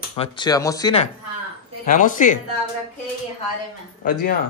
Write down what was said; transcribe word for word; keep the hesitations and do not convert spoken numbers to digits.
अच्छा मौसी ने? हाँ है मौसी? दाब रखे ये हारे में। अजी हाँ।